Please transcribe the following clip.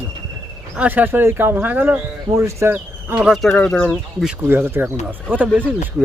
আর শেষ করে এই কাম হয়ে গেল। মরিচটা আমার কাছ টাকা দেখা 20-20 হাজার টাকা কোনো আছে, ওটা বেশি 20-20।